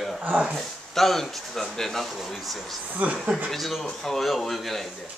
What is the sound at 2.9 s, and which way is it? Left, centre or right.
Speech, right.